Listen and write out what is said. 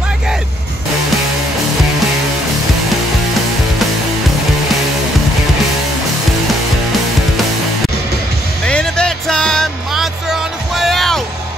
Like it. Main event time. Monster on his way out.